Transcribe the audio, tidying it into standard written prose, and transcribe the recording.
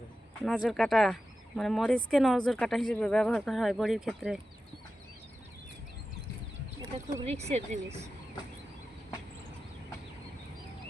নজর কাটা মানে মরিচকে নজর কাটা হিসেবে ব্যবহার করা হয় বড়ির ক্ষেত্রে। এটা খুব রিস্কের জিনিস।